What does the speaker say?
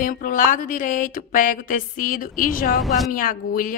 Venho pro lado direito, pego o tecido e jogo a minha agulha.